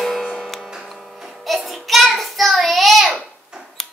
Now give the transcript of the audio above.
Esse cara sou eu!